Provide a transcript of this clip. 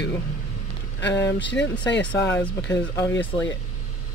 She didn't say a size because obviously